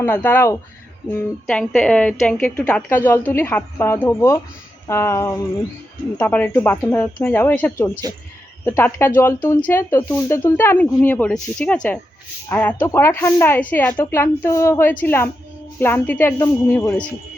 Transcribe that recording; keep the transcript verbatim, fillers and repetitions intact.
না, দাঁড়াও, ট্যাঙ্কতে ট্যাঙ্কে একটু টাটকা জল তুলি, হাত পা ধোবো, তারপরে একটু বাথরুমে বাথরুমে যাবো, এসব চলছে। তো টাটকা জল তুলছে, তো তুলতে তুলতে আমি ঘুমিয়ে পড়েছি, ঠিক আছে। আর এত কড়া ঠান্ডা, এসে এত ক্লান্ত হয়েছিলাম, ক্লান্তিতে একদম ঘুমিয়ে পড়েছি।